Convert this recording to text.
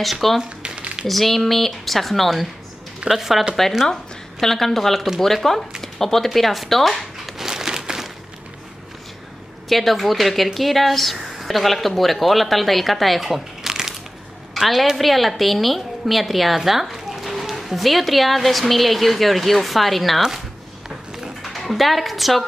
Φρέσκο ζύμη ψαχνών. Πρώτη φορά το παίρνω. Θέλω να κάνω το γαλακτομπούρεκο, οπότε πήρα αυτό και το βούτυρο κερκύρας και το γαλακτομπούρεκο. Όλα τα άλλα τα υλικά τα έχω. Αλεύρι αλατίνη, μία τριάδα. Δύο τριάδες μήλι Αγίου Γεωργίου Φαρινα. Dark.